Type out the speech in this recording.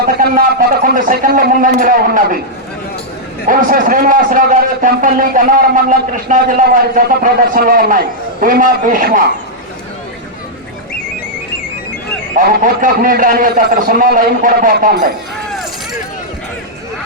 కన్నా 11 సెకండ్ల ముందంజలో ఉన్నవి. పులుసు శ్రీనివాసరావు గారు, తెంపల్లి, గన్నవరం మండలం, కృష్ణా జిల్లా వారి జత ప్రదర్శనలో ఉన్నాయి. భీమా భీష్మ. బాబు కోర్టులోకి నీళ్ళు రాని అక్కడ 0 లైన్ కూడా పోతుంది.